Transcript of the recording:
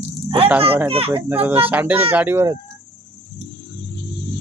तो टांगवण्याचा प्रयत्न करतो. सँडल गाडीवरच.